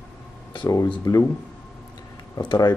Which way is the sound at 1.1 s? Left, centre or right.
Left.